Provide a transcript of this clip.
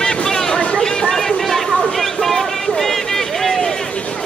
We're just passing the House of Corruption.